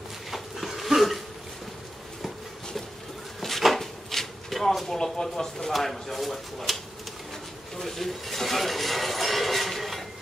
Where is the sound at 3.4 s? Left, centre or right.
Centre.